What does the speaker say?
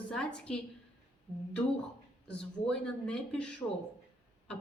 Козацький дух з воїна не пішов, а